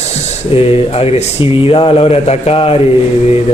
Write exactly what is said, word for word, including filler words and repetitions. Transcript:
Eh, agresividad a la hora de atacar, eh, de, de